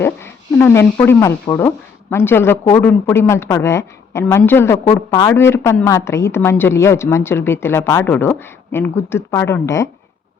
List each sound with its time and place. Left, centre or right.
0.0 s a woman's voice: centre